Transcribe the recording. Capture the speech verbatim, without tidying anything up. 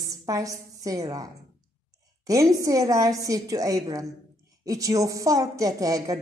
Despised Sarai. Then Sarai said to Abram, "It's your fault that Hagar